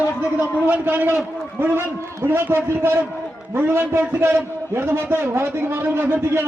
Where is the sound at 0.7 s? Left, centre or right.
Right.